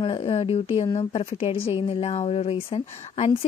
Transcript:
നിങ്ങൾ ഡ്യൂട്ടി ഒന്നും പെർഫെക്റ്റ് ആയിട്ട് ചെയ്യുന്നില്ല, ആ ഒരു റീസൺ.